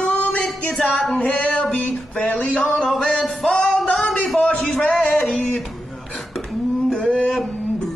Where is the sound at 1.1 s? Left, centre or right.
Left.